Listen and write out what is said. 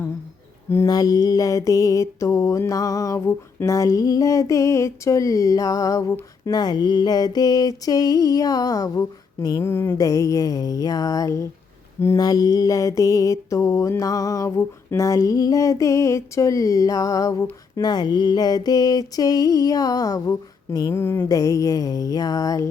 നല്ലതേ തോന്നാവൂ, നല്ലതേ ചൊല്ലാവൂ, നല്ലതേ ചെയ്യാവൂ നിന്ദയയാൽ. നല്ലതേ തോന്നാവൂ, നല്ലതേ ചൊല്ലാവൂ, നല്ലതേ ചെയ്യാവൂ നിന്ദയയാൽ.